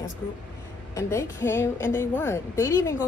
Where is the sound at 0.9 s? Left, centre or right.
Centre.